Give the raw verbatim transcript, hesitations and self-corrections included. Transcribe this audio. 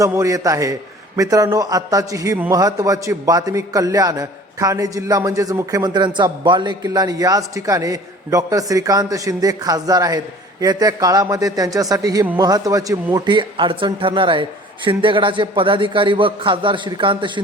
समोर येत आहे. मित्रांनो, आत्ताची ही महत्त्वाची बातमी. कल्याण ठाणे जिल्हा म्हणजेच मुख्यमंत्र्यांचा बालेकिल्ला आणि याच ठिकाणी डॉक्टर श्रीकांत शिंदे खासदार आहेत. येत्या काळामध्ये त्यांच्यासाठी ही महत्त्वाची मोठी अडचण ठरणार आहे. शिंदेगटाचे पदाधिकारी व खासदार श्रीकांत शिंदे.